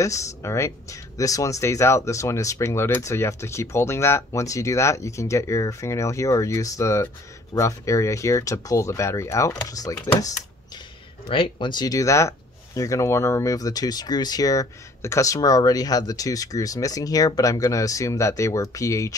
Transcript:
This, all right, this one stays out. This one is spring loaded, so you have to keep holding that. Once you do that, you can get your fingernail here or use the rough area here to pull the battery out, just like this. Right, once you do that, you're going to want to remove the two screws here. The customer already had the two screws missing here, but I'm going to assume that they were PH.